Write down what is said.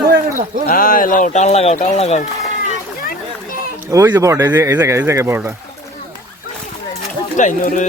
হ্যাঁ, লও, টান লাগাও, টান লাগাও। ওই যে বড়টা, এই জায়গায় বড়টা। টাইনো রে।